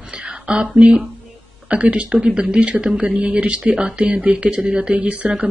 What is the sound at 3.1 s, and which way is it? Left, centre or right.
Speech, right.